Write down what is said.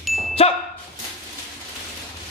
자!